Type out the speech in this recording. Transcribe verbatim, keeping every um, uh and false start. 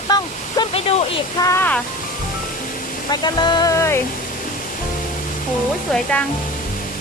ต้องขึ้นไปดูอีกค่ะ ไปกันเลย โหสวยจัง